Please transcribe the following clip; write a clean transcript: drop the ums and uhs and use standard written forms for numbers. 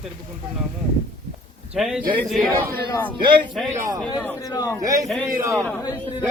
జరుపుకుంటున్నాము. జై జై శ్రీరామ్, జై శ్రీరామ్, జై శ్రీరామ్.